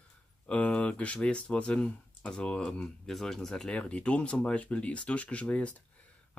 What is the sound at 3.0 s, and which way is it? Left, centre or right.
Speech, centre.